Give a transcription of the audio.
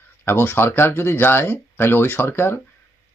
এবং সরকার যদি যায় তাহলে ওই সরকার।